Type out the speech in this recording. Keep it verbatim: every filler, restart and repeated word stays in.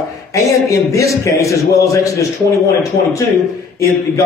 And in this case, as well as Exodus twenty-one and twenty-two, it,